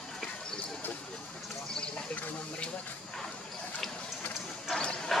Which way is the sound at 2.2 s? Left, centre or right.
Left.